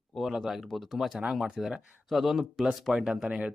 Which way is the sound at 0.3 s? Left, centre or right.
Centre.